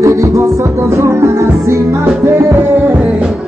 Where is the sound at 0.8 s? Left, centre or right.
Right.